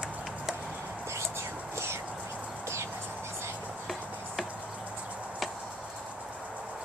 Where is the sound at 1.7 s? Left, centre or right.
Right.